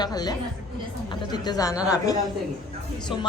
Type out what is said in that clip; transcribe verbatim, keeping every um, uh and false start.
खाल्ल्या. आता तिथे जाणार आम्ही. सो.